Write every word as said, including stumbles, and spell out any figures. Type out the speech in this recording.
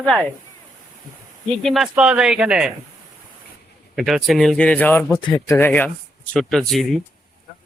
যায়? কি কি মাছ পাওয়া যায় এখানে? এটা হচ্ছে নীলগিরি যাওয়ার পথে একটা জায়গা, ছোট্ট জিরি।